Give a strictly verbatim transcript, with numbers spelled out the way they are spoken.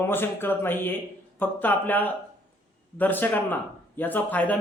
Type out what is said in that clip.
Promotion करत नाहीये, फक्त आपल्या दर्शकांना याचा फायदा.